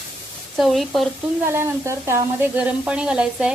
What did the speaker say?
चवळी परतून झाल्यानंतर त्यामध्ये गरम पाणी घालायचं आहे.